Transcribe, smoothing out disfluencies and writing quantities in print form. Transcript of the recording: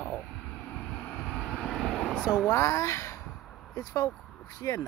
So why is folk, you know.